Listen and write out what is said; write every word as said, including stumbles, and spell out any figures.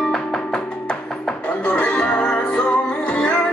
Cuando repaso mi